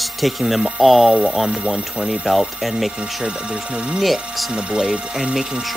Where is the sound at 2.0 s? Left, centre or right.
Right.